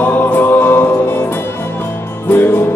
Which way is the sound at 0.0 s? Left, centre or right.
Left.